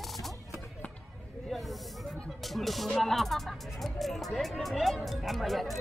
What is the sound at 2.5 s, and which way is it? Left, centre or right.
Speech, centre.